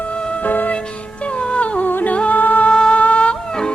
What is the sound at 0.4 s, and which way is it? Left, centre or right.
Music, left.